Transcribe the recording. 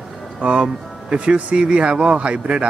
If you see, we have a hybrid